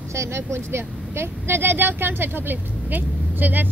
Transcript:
So no points there, okay? No, that counts at top left, okay? So that's